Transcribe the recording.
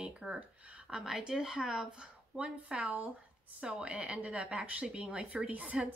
Maker. I did have one foul, so it ended up actually being like 30 cents.